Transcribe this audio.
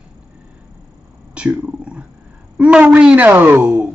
2. Marino.